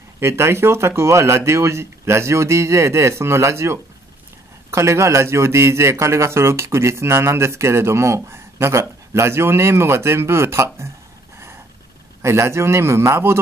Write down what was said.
代表作はラジオ DJ で、そのラジオ、彼がラジオ DJ、彼がそれを聞くリスナーなんですけれども、なんか、ラジオネームが全部はい、ラジオネーム、麻婆。